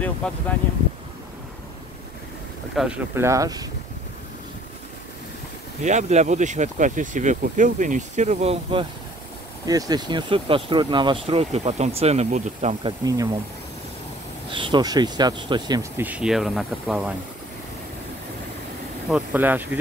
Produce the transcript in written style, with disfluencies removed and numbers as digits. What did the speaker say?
Под зданием. Покажу пляж. Я бы для будущего эту квартиру себе купил бы, инвестировал бы. Если снесут, построят новостройку, потом цены будут там как минимум 160-170 тысяч евро на котловане. Вот пляж.